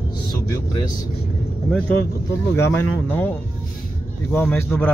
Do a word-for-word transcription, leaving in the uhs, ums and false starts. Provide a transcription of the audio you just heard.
Subiu o preço. Aumentou em todo lugar, mas não, não igualmente no Brasil.